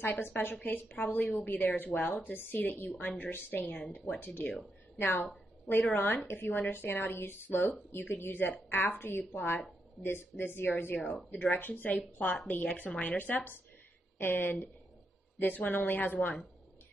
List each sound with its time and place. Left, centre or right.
0.0 s a woman's voice: left
13.2 s speech: left